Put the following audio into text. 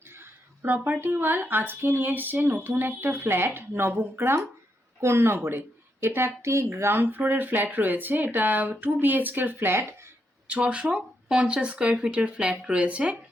Property ওয়াল আজকে নিয়ে এসছে নতুন একটা ফ্ল্যাট নবগ্রাম কোন্নগরে। এটা একটি গ্রাউন্ড ফ্লোরের ফ্ল্যাট রয়েছে। এটা 2 BHK flat, 650 square ফিটের ফ্ল্যাট রয়েছে।